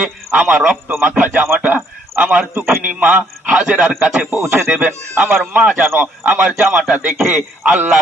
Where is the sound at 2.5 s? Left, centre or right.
Right.